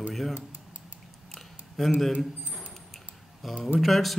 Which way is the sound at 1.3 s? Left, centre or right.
Centre.